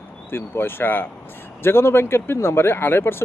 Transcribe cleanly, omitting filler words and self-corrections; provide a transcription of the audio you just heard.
3 পয়সা। যে কোনো ব্যাংকের পিন নাম্বারে 2.5%